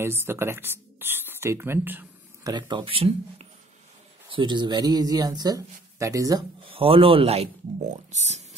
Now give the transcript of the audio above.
Is the correct statement, correct option. So it is a very easy answer. That is a hollow light bones.